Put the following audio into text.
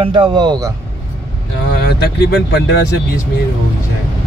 घंटा हुआ होगा? तकरीबन 15 से 20 मिनट हो जाए।